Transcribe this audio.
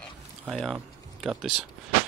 I got this.